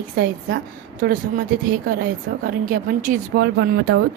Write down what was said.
साईजचा थोडंसं मध्ये हे करायचं, कारण की आपण चीज बॉल बनवत आहोत.